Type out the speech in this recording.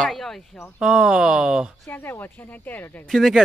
要一条。哦。现在我天天盖着这个。天天盖。